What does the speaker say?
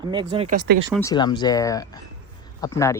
আমি একজনের কাছ থেকে শুনছিলাম যে আপনার।